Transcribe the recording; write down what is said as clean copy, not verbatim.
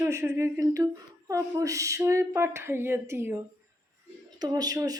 শ্বশুরকে কিন্তু অবশ্যই পাঠাইয়া দিও। তোমার শ্বশুর।